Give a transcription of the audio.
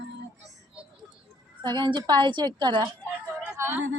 सगळ्यांचे पाय चेक करा.